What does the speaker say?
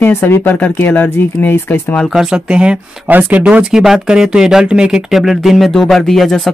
हैं। सभी प्रकार की एलर्जी में इसका इस्तेमाल कर सकते हैं। और इसके डोज की बात करें तो एडल्ट में एक एक टेबलेट दिन में 2 बार दिया जा सकता।